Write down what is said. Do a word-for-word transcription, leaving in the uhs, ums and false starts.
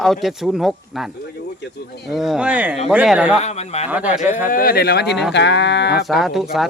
เอาเจ็ดศูนย์หกนั่น เออบ่แน่แล้วเนาะ มันหมา เอาได้เลยครับ ได้รางวัลที่หนึ่งครับ เอาสาธุสา